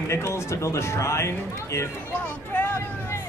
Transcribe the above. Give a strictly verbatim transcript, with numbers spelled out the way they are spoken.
Nickels to build a shrine if.